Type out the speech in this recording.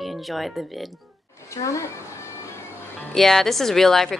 You enjoyed the vid. Picture on it? Yeah, this is real life.